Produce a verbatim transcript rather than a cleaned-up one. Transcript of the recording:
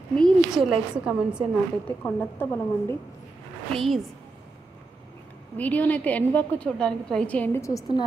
మీరు ఇచ్చే లైక్స్, కమెంట్సే నాకైతే కొండంత బలం అండి. ప్లీజ్ వీడియోనైతే ఎండ్ వరకు చూడడానికి ట్రై చేయండి. చూస్తున్నారు.